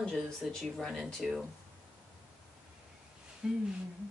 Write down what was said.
Challenges that you've run into?